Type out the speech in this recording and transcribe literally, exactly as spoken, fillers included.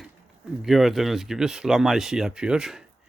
Gördüğünüz gibi sulama işi yapıyor.